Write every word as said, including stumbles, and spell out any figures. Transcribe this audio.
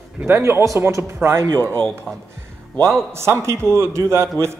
And then you also want to prime your oil pump. While some people do that with